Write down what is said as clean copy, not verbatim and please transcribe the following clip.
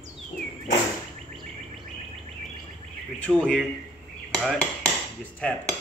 Your tool here, all right? You just tap it.